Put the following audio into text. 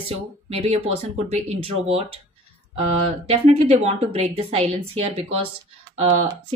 So maybe your person could be introvert. Definitely they want to break the silence here because see,